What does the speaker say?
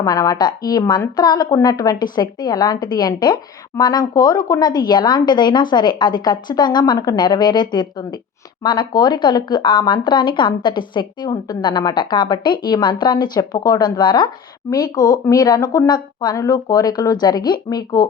అనమాట. ఈ మంత్రాలకు ఉన్నటువంటి శక్తి ఎలాంటిది అంటే మనం కోరుకున్నది ఎలాంటిదైనా సరే అది ఖచ్చితంగా మనకు నెరవేరే తీరుతుంది. మన కోరికలకు ఆ మంత్రానికి అంతటి శక్తి ఉంటుందన్నమాట. కాబట్టి ఈ మంత్రాన్ని చెప్పుకోవడం ద్వారా మీకు మీరు అనుకున్న పనులు కోరికలు జరిగి మీకు.